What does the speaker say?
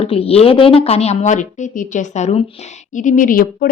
ఏదైనా కానీ అమ్మవారు ఇట్టే తీర్చేస్తారు. ఇది మీరు ఎప్పుడు.